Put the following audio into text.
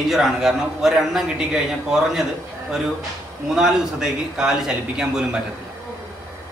ഡേഞ്ചറാണ്. കാരണം ഒരെണ്ണം കിട്ടിക്കഴിഞ്ഞാൽ കുറഞ്ഞത് ഒരു 3-4 ദിവസത്തേക്ക് കാല് ചലിപ്പിക്കാൻ പോലും പറ്റത്തില്ല.